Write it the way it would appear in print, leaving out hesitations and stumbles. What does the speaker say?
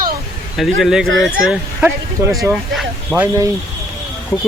এদিকে লেক রয়েছে, চলে এসো, ভয় নেই। কুকুর।